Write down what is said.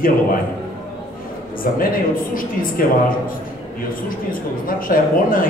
Djelovanje. Za mene je od suštinske važnosti i od suštinskog značaja onaj